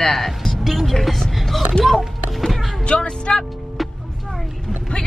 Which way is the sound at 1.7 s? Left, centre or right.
Left.